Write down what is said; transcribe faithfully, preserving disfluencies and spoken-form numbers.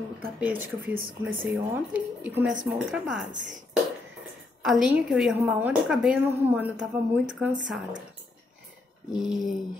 O tapete que eu fiz, comecei ontem e começo uma outra base. A linha que eu ia arrumar ontem, eu acabei não arrumando, eu tava muito cansada. E